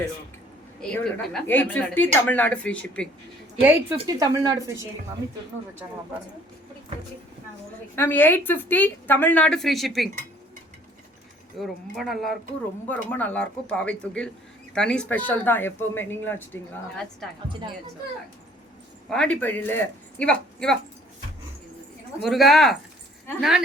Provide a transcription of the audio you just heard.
Okay. 850 ma'am. 850 Tamil Nadu free shipping. 850 Tamil Nadu free shipping. Mummy திருநூறு வச்சாங்களா பாருங்க ma'am. 850 Tamil Nadu free shipping. ஐயோ, ரொம்ப நல்லாயிருக்கும், ரொம்ப ரொம்ப நல்லாயிருக்கும். பாவை துகில் தனி ஸ்பெஷல் தான் எப்போவுமே. நீங்களும் வச்சுட்டீங்களா? வச்சுட்டாங்க, மம்மி வச்சு விட்டாங்க. வாடி பழில, இங்க வா, இங்க வா முருகா. நான்.